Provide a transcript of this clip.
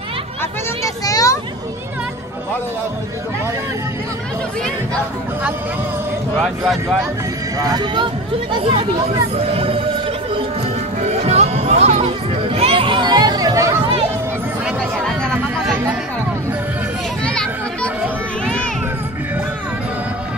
¿Has pedido un deseo? Antes. Joan, Joan, Joan. Joan. No.